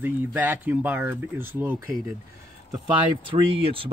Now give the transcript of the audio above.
The vacuum barb is located. The 5.3, it's